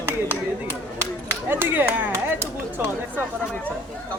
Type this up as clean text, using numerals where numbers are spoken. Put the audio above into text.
এদিকে, এদিকে, এদিকে, হ্যাঁ, এই তো বুঝছো, দেখছো কথা বুঝছো।